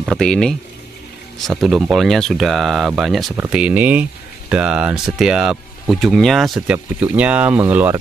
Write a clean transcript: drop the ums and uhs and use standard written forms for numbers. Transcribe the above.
Seperti ini. Satu dompolnya sudah banyak seperti ini, dan setiap ujungnya, setiap pucuknya mengeluarkan.